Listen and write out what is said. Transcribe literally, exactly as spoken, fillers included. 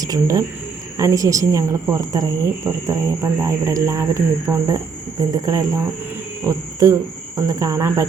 ട്ടുണ്ട്. അതിനുശേഷം ഞങ്ങൾ പുറത്തിറങ്ങി. പുറത്തിറങ്ങിയപ്പോൾ എന്താ, ഇവിടെ എല്ലാവരും നിൽപ്പുണ്ട്. ബന്ധുക്കളെല്ലാം ഒത്ത് ഒന്ന് കാണാൻ പറ്റി.